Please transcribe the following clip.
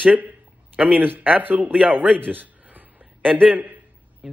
Shit. I mean, it's absolutely outrageous. And then